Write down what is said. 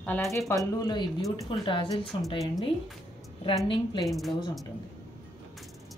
అలాగే పళ్ళులో ఈ బ్యూటిఫుల్ టాజిల్స్ ఉంటాయండి. Running plain blouse ఉంటుంది.